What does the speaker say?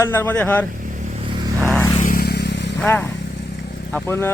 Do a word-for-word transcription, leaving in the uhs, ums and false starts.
नर्मदे हर. हा. हा. आपण.